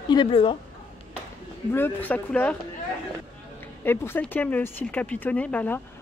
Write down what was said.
Il est bleu, hein. Bleu pour sa couleur. Et pour celles qui aiment le style capitonné, bah là,